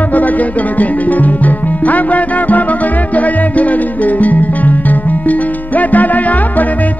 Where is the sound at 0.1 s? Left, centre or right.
Left.